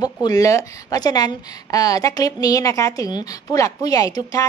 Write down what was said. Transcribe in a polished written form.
พวกคุณเลอะเพราะฉะนั้น ถ้าคลิปนี้นะคะถึงผู้หลักผู้ใหญ่ทุกท่าน